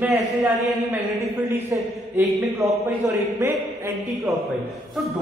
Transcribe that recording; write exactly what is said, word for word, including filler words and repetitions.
में ऐसे जा रही है यानी मैग्नेटिक फील्ड इससे, एक में क्लॉकवाइज और एक में एंटी क्लॉकवाइज। तो।